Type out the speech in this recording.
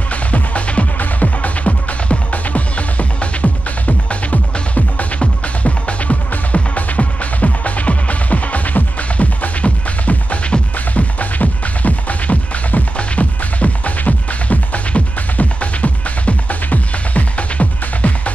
(no speech)